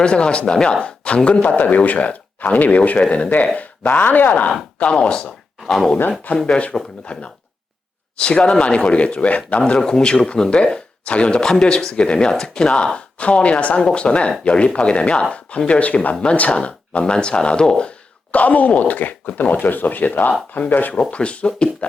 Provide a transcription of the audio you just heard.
생각하신다면 당근 빠따 외우셔야죠. 당연히 외우셔야 되는데 만에 하나 까먹었어. 까먹으면 판별식으로 풀면 답이 나온다. 시간은 많이 걸리겠죠. 왜? 남들은 공식으로 푸는데 자기 혼자 판별식 쓰게 되면 특히나 타원이나 쌍곡선은 연립하게 되면 판별식이 만만치 않아. 만만치 않아도 까먹으면 어떡해? 그때는 어쩔 수 없이 얘들아 판별식으로 풀 수 있다.